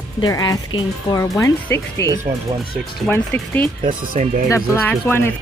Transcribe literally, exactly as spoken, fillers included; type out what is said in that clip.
They're asking for one sixty. This one's one sixty. one sixty? That's the same bag as this, The black one is